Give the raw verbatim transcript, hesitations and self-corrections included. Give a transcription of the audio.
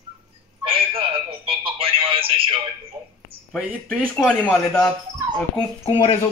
Păi da, nu, tot, tot cu animale sunt și eu, uite, nu? Păi tu ești cu animale, dar cum, cum o rezolvi?